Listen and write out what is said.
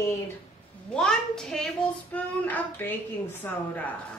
Need 1 tablespoon of baking soda.